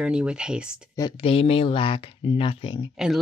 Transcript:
Journey with haste, that they may lack nothing. And